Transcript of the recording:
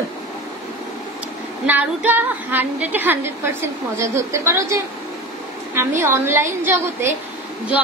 নাড়ুটা 100-এ 100% মজা। ধরতে পারো যে আমি অনলাইন জগতে।